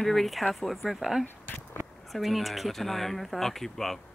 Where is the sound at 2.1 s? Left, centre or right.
Centre.